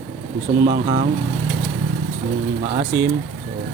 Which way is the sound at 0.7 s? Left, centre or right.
Centre.